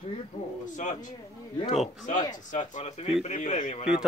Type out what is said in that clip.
Sad će. Top. Sad će, sad će. Pa da se mi pripremimo. Pita.